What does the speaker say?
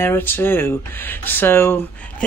too. So.